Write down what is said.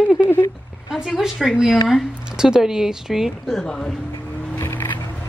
Auntie, what street we on? 238th Street. Boulevard.